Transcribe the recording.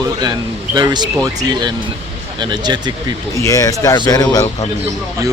And very sporty and energetic people. Yes, they are very welcoming. You